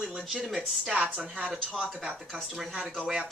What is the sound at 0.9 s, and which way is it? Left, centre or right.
Speech, right.